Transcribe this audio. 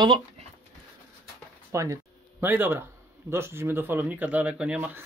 Panie. No i dobra, doszliśmy do falownika, daleko nie ma.